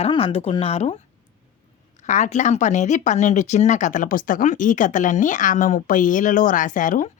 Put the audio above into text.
అందుకున్నారు. Heart lamp అనేది 12 చిన్న కథల పుస్తకం. ఈ కథలన్నీ ఆమె 30 ఏళ్లలో రాశారు.